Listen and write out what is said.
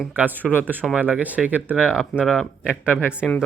কাজ শুরু হতে সময় লাগে। সেই ক্ষেত্রে আপনারা একটা ভ্যাকসিন।